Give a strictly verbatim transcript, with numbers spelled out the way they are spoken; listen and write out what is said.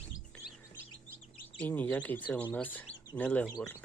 І ніякий це у нас не легорн.